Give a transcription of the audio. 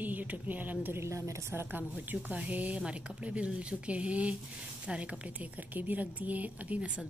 YouTube में अल्हम्दुलिल्लाह मेरा सारा काम हो चुका है, हमारे कपड़े भी धुल चुके हैं, सारे कपड़े तय करके भी रख दिए हैं। अभी मैं सब।